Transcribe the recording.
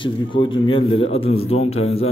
Çizgi koyduğum yerlere adınızı, doğum tarihinizi,